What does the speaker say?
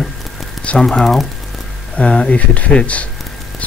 somehow, if it fits.